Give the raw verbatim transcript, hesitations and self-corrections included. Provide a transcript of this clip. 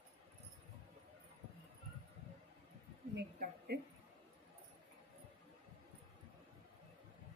मीठ टाकते.